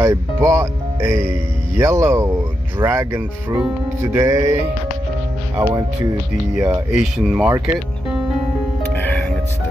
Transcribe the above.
I bought a yellow dragon fruit today. I went to the Asian market and it's the